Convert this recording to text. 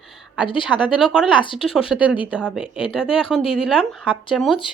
আর যদি সাদা তেলও করো লাস্টে একটু সর্ষে তেল দিতে হবে। এটাতে এখন দিয়ে দিলাম হাফ চামচ।